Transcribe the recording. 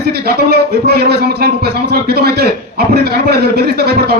గతంలో ఎప్పుడో 20 సంవత్సరాలు 30 సంవత్సరాల క్రితం అయితే అప్పుడు ఇంత కనపడేది, బెదిరిస్తే భయపడతా.